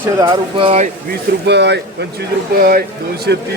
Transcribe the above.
110 रुपये, 20 रुपये, 25 रुपये, 230.